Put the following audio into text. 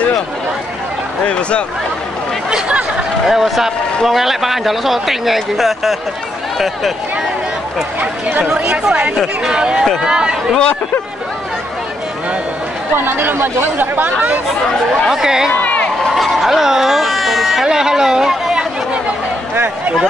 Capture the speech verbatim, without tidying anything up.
Hey, what's up? Eh, what's up? Wong elek pangan njaluk syuting ya iki. Telur itu lagi. Wah, nanti lomba joget udah panas. Oke. Halo. Halo, halo. Eh, udah.